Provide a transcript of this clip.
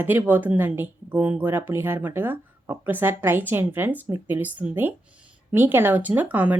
అదిరిపోతుందండి గోంగూర పులిహోర మటుగా. ఒక్కసారి ట్రై చేయండి ఫ్రెండ్స్, మీకు తెలుస్తుంది. మీకు ఎలా వచ్చిందో కామెంట్.